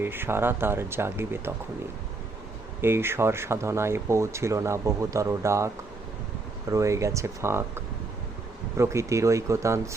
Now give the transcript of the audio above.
সাড়া তার জাগিবে তখনই। এই স্বর সাধনায় পৌঁছিল না বহুতর ডাক, রয়ে গেছে ফাঁক। প্রকৃতির ঐকতান।